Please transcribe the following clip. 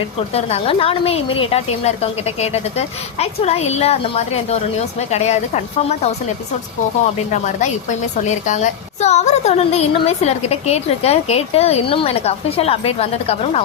கொடுத்துருந்தாங்க. நானுமே இமீடியட்டாக டீமில் இருக்கவங்க கிட்ட கேட்டதுக்கு ஆக்சுவலாக இல்லை, அந்த மாதிரி எந்த ஒரு நியூஸுமே கிடையாது, கன்ஃபார்மாக 1000 எபிசோட்ஸ் போகும் அப்படின்ற மாதிரி தான் இப்போயுமே சொல்லியிருக்காங்க. ஸோ அவரை தொடர்ந்து இன்னுமே சிலர்கிட்ட கேட்டிருக்கேன். கேட்டு இன்னும் எனக்கு அஃபிஷியல் அப்டேட் வந்ததுக்கப்புறம் நான்